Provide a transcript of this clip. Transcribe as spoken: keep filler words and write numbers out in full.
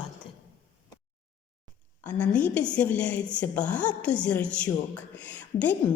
А на небі з'являється багато зірочок. Вдень.